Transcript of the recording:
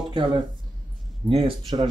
Ale nie jest przerażające.